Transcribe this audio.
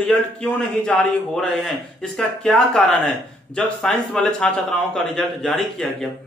Result क्यों नहीं जारी हो रहे हैं, इसका क्या कारण है? जब साइंस वाले छात्र छात्राओं का रिजल्ट जारी किया गया।